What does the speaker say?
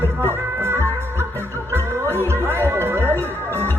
ไม่ชอบ เฮ้ย เฮ้ย เฮ้ย